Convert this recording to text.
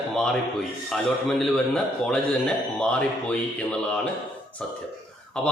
മാറിപ്പോയി. അലോട്ട്മെന്റിൽ വരുന്ന കോളേജ് തന്നെ മാറിപ്പോയി എന്നുള്ളതാണ് സത്യം. അപ്പോൾ